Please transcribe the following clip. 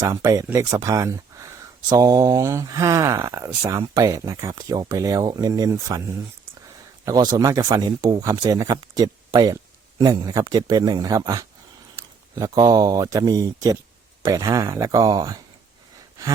38 เลขสะพาน 2538 นะครับ ที่ออกไปแล้วเน้นๆฝัน แล้วก็ส่วนมากจะฝันเห็นปู่คำเซนนะครับ 781 นะครับ 781 นะครับอ่ะ แล้วก็จะมี 785 แล้วก็